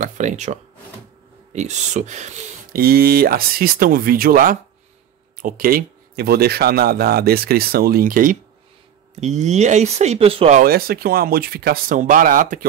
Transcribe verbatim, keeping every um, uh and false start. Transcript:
Pra frente, ó. Isso. E assistam o vídeo lá, ok? Eu vou deixar na, na descrição o link aí. E é isso aí, pessoal. Essa aqui é uma modificação barata que eu